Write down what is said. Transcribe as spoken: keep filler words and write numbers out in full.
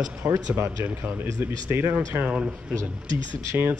Best parts about Gen Con is that if you stay downtown, there's a decent chance.